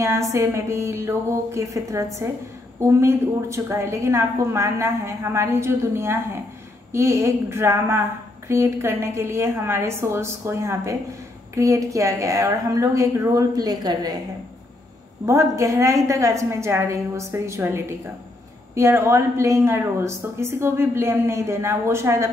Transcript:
से, may be लोगों के फितरत से उम्मीद उड़ चुका है। लेकिन आपको मानना है हमारी जो दुनिया है ये एक ड्रामा क्रिएट करने के लिए हमारे सोल्स को यहाँ पे क्रिएट किया गया है और हम लोग एक रोल प्ले कर रहे हैं। बहुत गहराई तक आज मैं जा रही हूँ स्पिरिचुअलिटी का। We are all playing our roles, तो किसी को भी ब्लेम नहीं देना। वो शायद।